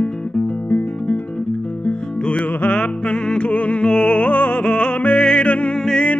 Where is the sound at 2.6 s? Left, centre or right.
Left.